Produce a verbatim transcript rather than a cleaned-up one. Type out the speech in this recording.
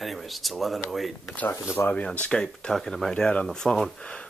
Anyways, it's eleven oh eight. Been talking to Bobby on Skype, talking to my dad on the phone.